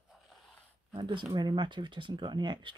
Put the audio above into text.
That doesn't really matter if it hasn't got any extra.